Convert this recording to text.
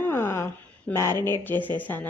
Marinate చేసేసాను.